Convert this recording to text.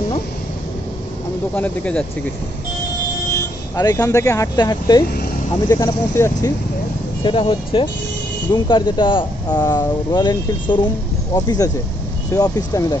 জন্য আমি দোকানের দিকে যাচ্ছি কিছু। আর এখান থেকে হাঁটতে হাঁটতেই আমি যেখানে পৌঁছে যাচ্ছি সেটা হচ্ছে দুমকার যেটা royal Enfield showroom office আছে, সেই অফিসটা আমি দেখাচ্ছি।